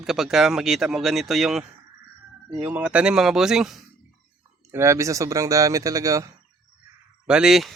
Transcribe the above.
Kapag ka makita mo ganito yung mga tanim, mga bossing. Grabe, sa sobrang dami talaga, oh. Bali,